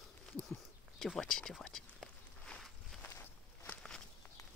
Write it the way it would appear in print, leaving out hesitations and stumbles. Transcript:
Ce faci? Ce faci?